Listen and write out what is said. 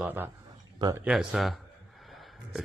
Like that. But yeah, it's.